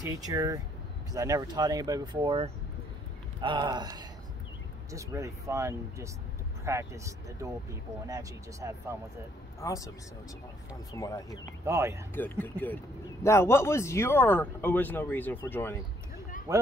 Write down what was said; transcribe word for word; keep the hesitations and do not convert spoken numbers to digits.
Teacher, because I never taught anybody before. Uh, just really fun just to practice to duel people and actually just have fun with it. Awesome. So it's a lot of fun from what I hear. Oh, yeah. Good, good, good. Now, what was your original reason for joining?